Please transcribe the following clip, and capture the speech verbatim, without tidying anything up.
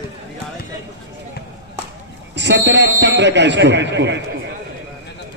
सत्रह पंद्रह का स्कोर।